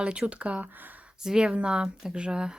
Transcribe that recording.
Leciutka, zwiewna, także